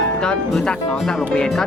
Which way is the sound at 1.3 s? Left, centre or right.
Centre.